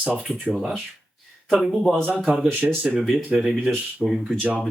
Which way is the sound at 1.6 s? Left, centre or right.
Centre.